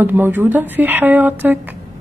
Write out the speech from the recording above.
موجودا في حياتك.